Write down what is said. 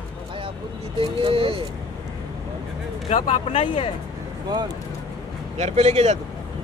भाई, अपन जीतेंगे। कप अपना ही है। घर पे लेके जा तू।